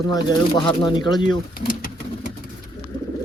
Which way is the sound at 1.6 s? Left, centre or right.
Left.